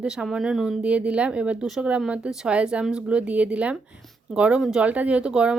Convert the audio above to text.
সামান্য নুন দিয়ে দিলাম। এবার 200 গ্রাম মতো সয়া চামচগুলো দিয়ে দিলাম। গরম জলটা যেহেতু গরম।